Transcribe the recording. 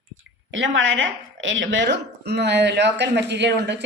എല്ലാം വളരെ വെറും ലോക്കൽ മെറ്റീരിയൽ കൊണ്ട്.